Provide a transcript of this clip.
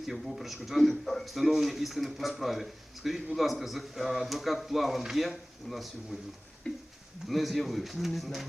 Або перешкоджати встановленню істини по справі. Скажіть, будь ласка, адвокат Плаван є у нас сьогодні? Не з'явився. Не знаю.